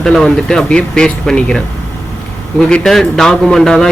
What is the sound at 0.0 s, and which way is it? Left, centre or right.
A man's voice, centre.